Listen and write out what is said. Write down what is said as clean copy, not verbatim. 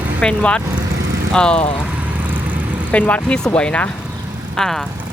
เป็นวัดที่สวยนะ